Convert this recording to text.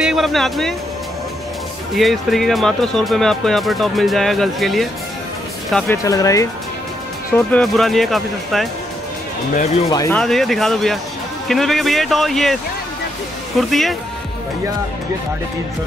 एक बार अपने हाथ में ये इस तरीके का मात्र 100 रुपये में आपको यहाँ पर टॉप मिल जाएगा गर्ल्स के लिए। काफ़ी अच्छा लग रहा है ये, 100 रुपये में बुरा नहीं है, काफ़ी सस्ता है। मैं भी हूँ भाई। हाँ भैया दिखा दो भैया, कितने रुपये के भैया टॉप ये कुर्ती है? भैया ये 350।